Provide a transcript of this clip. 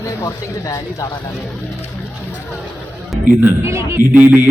കുറച്ചെങ്കിലും വാല്യൂ താടാ. ഇന്ന് ഇന്ത്യയിലെ.